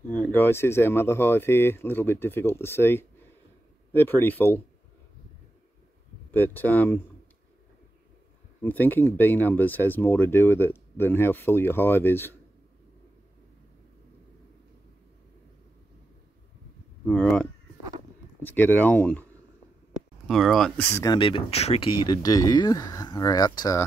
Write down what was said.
Alright guys, here's our mother hive here. A little bit difficult to see. They're pretty full. But I'm thinking bee numbers has more to do with it than how full your hive is. Alright, let's get it on. Alright, this is going to be a bit tricky to do. We're out.